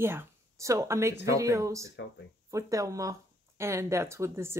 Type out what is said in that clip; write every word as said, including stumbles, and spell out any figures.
Yeah. So I make It's helping. videos It's helping. for Thelma, and that's what this